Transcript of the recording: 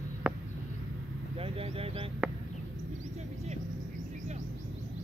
जाए जाए जाए जाए। पीछे पीछे।